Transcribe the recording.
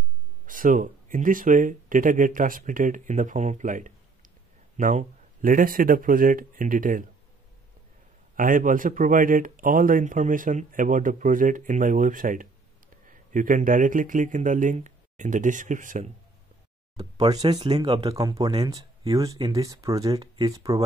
So in this way, data get transmitted in the form of light. Now let us see the project in detail. I have also provided all the information about the project in my website. You can directly click in the link in the description. The purchase link of the components used in this project is provided.